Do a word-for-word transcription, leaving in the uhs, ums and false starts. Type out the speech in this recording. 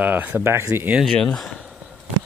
Uh, the back of the engine.